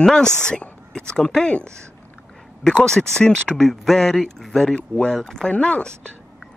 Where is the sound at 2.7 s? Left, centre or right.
Centre.